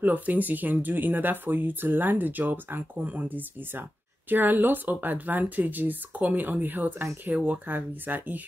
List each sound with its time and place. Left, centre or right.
0.0 s speech: right